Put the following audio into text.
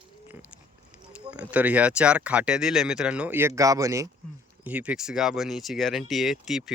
तर ह्या चार खाट्या दिल्या मित्रांनो. एक गाभण आहे, ही फिक्स गाभणीची गॅरंटी आहे ती.